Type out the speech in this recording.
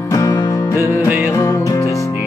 De wereld is niet.